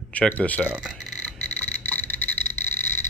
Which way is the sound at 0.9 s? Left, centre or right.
Centre.